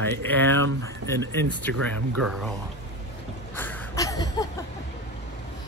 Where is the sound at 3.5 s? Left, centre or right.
Centre.